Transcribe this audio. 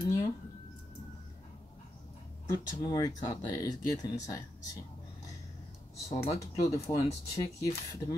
New put the memory card that is getting inside. See, so I'd like to close the phone and check if the